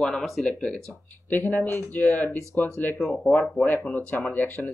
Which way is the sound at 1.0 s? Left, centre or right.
Left.